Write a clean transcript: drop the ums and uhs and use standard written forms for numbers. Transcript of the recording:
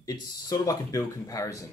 It's sort of like a build comparison.